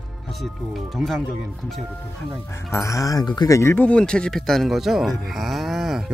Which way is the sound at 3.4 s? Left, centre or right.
Left.